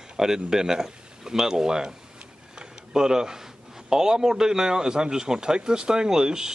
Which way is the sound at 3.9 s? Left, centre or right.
Centre.